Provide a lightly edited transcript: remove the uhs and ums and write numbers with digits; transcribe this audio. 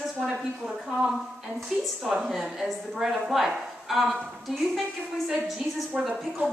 Wanted people to come and feast on him as the bread of life. Do you think if we said Jesus were the pickled